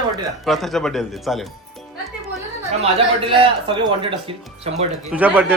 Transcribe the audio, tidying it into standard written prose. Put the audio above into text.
प्रथाच्या बर्थडेला दे, चालेल. माझ्या बर्थडेला सगळे वॉन्टेड असतील 100%. तुझ्या बर्थडे.